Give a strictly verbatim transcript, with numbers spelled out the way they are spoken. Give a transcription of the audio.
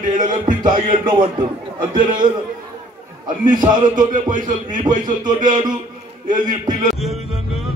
ఏడగలిపి తాగేయడం అంటాడు, అంతేనా కదా? అన్ని సారతోటే పైసలు, మీ పైసలతోటే ఆడు ఏది పిల్లలు. విధంగా.